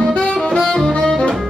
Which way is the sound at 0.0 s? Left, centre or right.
Left.